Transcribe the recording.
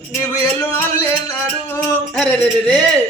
నీకు ఎల్లు వాళ్ళు లేనాడు. అరే రే రే.